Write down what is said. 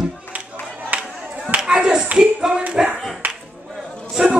I just keep going back to the